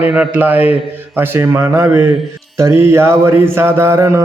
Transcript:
नटला आहे असे मानावे. तरी यावरी साधारण.